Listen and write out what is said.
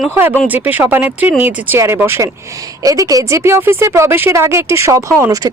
এবং জিপি সভানেত্রী নিজ চেয়ারে বসেন। এদিকে জিপি অফিসে প্রবেশের আগে একটি সভা অনুষ্ঠিত।